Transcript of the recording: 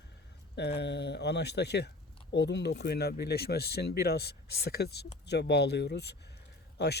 Anaçtaki odun dokuyuna birleşmesi için biraz sıkıca bağlıyoruz.